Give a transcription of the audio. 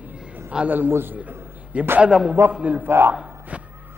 على المذنب. يبقى ده مضاف للفاعل.